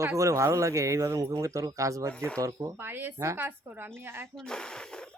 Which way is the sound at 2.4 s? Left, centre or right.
Right.